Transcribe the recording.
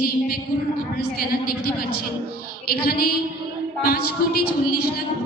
Impact গুরুর আপনারা scanner দেখতে পাচ্ছেন, এখানে 5 কোটি 40 লাখ।